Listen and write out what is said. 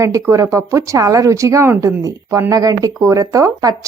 కూర పప్పు చాలా రుచిగా ఉంటుంది. పొన్నగంటి కూరతో పచ్చ.